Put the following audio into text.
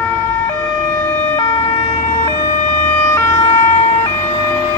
(no speech)